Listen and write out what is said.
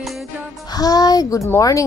Hi, good morning.